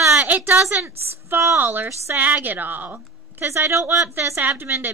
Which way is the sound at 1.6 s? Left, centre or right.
Right.